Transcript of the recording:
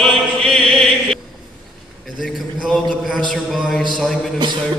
And they compelled a passerby, Simon of Cyrene,